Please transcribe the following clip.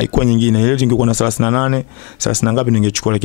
Haikuwa nyingine. Ile ingekuwa na 38, 30 na ngapi ningechukua.